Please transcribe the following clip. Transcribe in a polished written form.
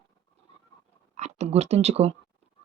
గుర్తుంచుకో.